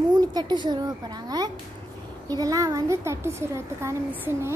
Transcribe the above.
3 தட்டு சொருவ போகிறாங்க. இதெல்லாம் வந்து தட்டு சொருவத்துக்கான மிஷினு.